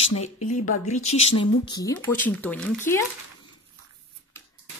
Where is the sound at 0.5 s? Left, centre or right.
Left.